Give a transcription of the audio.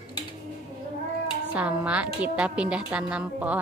Sama kita pindah tanam pohon.